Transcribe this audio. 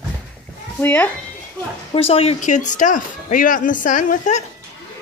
Leah, where's all your cute stuff? Are you out in the sun with it?